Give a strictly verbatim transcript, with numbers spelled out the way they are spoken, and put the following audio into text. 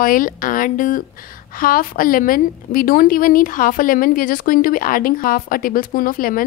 Oil and half a lemon. We don't even need half a lemon, we are just going to be adding half a tablespoon of lemon.